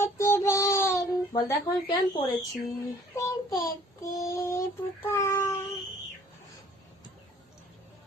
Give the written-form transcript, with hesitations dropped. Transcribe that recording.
বল দেখো আমি প্যান্ট পরেছি।